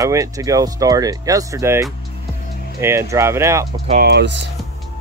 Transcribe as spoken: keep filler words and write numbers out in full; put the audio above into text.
I went to go start it yesterday and drive it out because